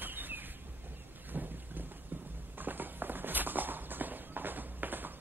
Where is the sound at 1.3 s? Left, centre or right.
Right.